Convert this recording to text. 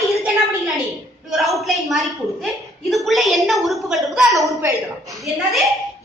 இதுக்கு என்ன பண்ணிக்கலாம், நீ இப்படி ஒரு அவுட்லைன் மாதிரி கொடுத்து இதுக்குள்ள என்ன உறுப்புகள் இருக்குதோ அந்த உறுப்பை எழுதலாம். இது என்னது?